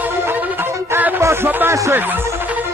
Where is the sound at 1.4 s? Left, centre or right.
Right.